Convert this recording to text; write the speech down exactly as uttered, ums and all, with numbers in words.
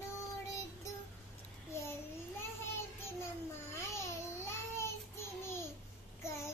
ನೋಡಿದ್ದು ಎಲ್ಲ ಹೇಳ್ತೀನಮ್ಮ, ಎಲ್ಲ ಹೇಳ್ತೀನಿ.